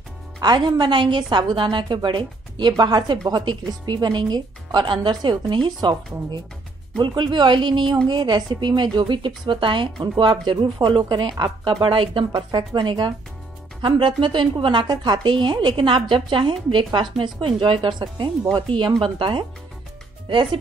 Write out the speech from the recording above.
आज हम बनाएंगे साबूदाना के बड़े। ये बाहर से बहुत ही क्रिस्पी बनेंगे और अंदर से उतने ही सॉफ्ट होंगे, बिल्कुल भी ऑयली नहीं होंगे। रेसिपी में जो भी टिप्स बताएं उनको आप ज़रूर फॉलो करें, आपका बड़ा एकदम परफेक्ट बनेगा। हम व्रत में तो इनको बनाकर खाते ही हैं, लेकिन आप जब चाहें ब्रेकफास्ट में इसको एंजॉय कर सकते हैं। बहुत ही यम बनता है। रेसिपी।